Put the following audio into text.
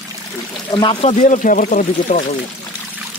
মাপটা দিয়ে লোক আবার তোরা দিকে তোরা হবে।